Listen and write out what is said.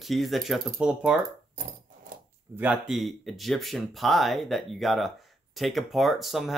Keys that you have to pull apart. We've got the Egyptian Pi that you gotta take apart somehow.